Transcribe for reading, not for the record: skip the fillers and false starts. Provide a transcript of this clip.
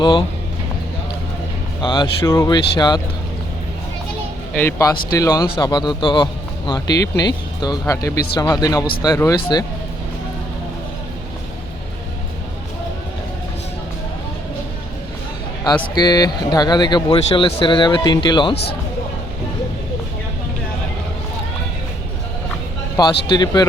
সুরভি 7, এই পাঁচটি লঞ্চ আপাতত ট্রিপ নেই, তো ঘাটে বিশ্রামাধীন অবস্থায় রয়েছে। আজকে ঢাকা থেকে বরিশালে ছেড়ে যাবে তিনটি লঞ্চ। ফার্স্ট ট্রিপে।